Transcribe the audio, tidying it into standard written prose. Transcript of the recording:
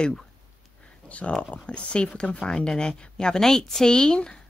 So let's see if we can find any. We have an 18.